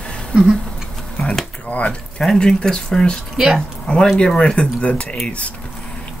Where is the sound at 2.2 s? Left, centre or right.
Centre.